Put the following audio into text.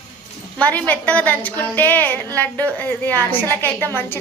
మరి మెత్తగా దంచుకుంటే లడ్డు ఇది అరిసెలకైతే మంచి.